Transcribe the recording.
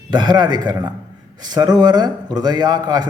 ದಹರಾಧಿಕರಣ. ಸರ್ವರ ಹೃದಯಾಕಾಶ.